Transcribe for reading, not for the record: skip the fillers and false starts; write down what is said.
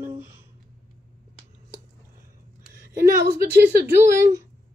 And now what's Batista doing?